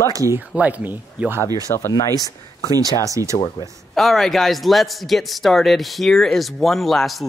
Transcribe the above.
Lucky, like me, you'll have yourself a nice, clean chassis to work with. All right, guys, let's get started. Here is one last